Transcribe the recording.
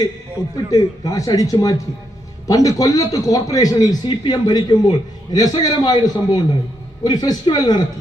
ഒപ്പിട്ട് കാശടിച്ചു മാറ്റി. പണ്ട് കൊല്ലത്ത് കോർപ്പറേഷനിൽ CPM ഭരിക്കുമ്പോൾ രസകരമായൊരു സംഭവം ഉണ്ടായി. ഒരു ഫെസ്റ്റിവൽ നടത്തി.